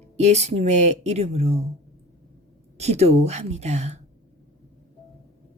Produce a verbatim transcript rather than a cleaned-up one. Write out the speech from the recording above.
예수님의 이름으로 기도합니다.